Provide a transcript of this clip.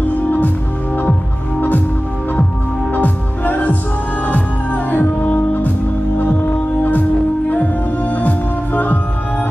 Let us fly.